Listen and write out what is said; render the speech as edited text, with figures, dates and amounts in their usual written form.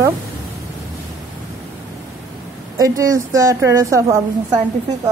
It is the terrace of scientific.